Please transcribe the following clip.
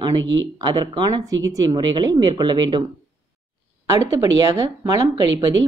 அணுகி அதற்கான சிகிச்சை முறைகளை மேற்கொள்ள வேண்டும். அடுத்தபடியாக மலம் கழிப்பதில்.